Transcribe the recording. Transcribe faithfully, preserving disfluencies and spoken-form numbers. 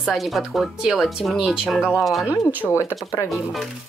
Не подходит, тело темнее, чем голова. Ну ничего, это поправимо.